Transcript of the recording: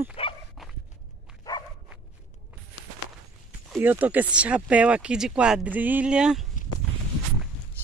E eu tô com esse chapéu aqui de quadrilha.